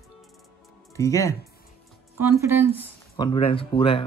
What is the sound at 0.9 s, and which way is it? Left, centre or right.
Speech, centre.